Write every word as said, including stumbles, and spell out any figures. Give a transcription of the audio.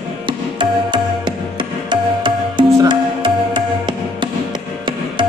दूसरा।